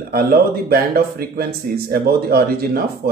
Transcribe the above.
Allow the band of frequencies above the origin of